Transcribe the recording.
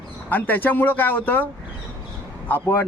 आणि त्याच्यामुळं काय होतं, आपण.